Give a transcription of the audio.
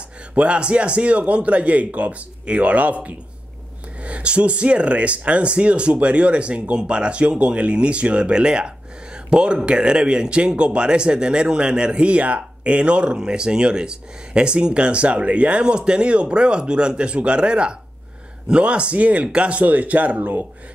Pues así ha sido contra Jacobs y Golovkin. Sus cierres han sido superiores en comparación con el inicio de pelea, porque Derevyanchenko parece tener una energía enorme, señores. Es incansable. Ya hemos tenido pruebas durante su carrera. No así en el caso de Charlo,